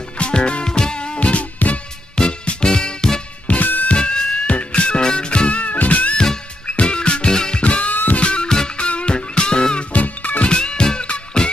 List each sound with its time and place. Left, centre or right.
0.2 s music: left
1.6 s music: left
2.1 s music: left
3.4 s music: left
3.9 s music: left
6.7 s music: left
7.6 s music: left
7.9 s music: left
8.2 s music: left
9.9 s music: left
10.5 s music: left